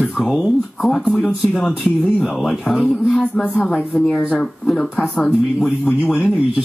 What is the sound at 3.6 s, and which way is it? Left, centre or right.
Speech, left.